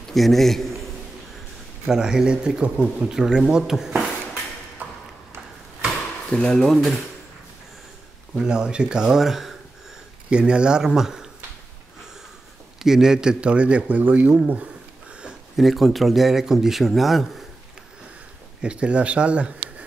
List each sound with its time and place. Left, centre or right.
0.1 s speech: centre
1.9 s speech: centre
6.3 s speech: centre
8.4 s speech: centre
10.3 s speech: centre
12.7 s speech: centre
15.2 s speech: centre
18.6 s speech: centre